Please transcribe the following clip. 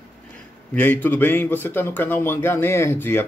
E aí, tudo bem? Você está no canal Mangá Nerd.